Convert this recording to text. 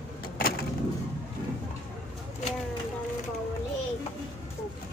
Yan, ang daming bawal.